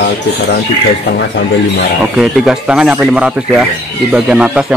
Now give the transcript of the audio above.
Kisaran 3,5 sampai 500. Oke, 3,5 sampai 500 ya. Di bagian atas yang